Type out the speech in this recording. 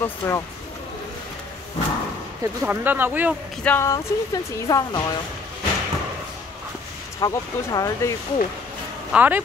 들었어요. 대도 단단하고요. 기장 70cm 이상 나와요. 작업도 잘 돼 있고 아래.